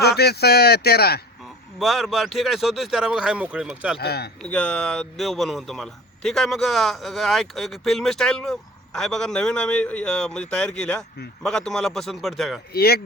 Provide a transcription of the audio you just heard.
37 13. बर बर, ठीक आहे. 37 13 मग हाय मोकळे मग चालतंय. देव बनवून तुम्हाला. ठीक आहे मग. एक फिल्मी स्टाईल आहे बघा, नवीन आम्ही म्हणजे तयार केल्या. बघा तुम्हाला पसंत पडते का? एक.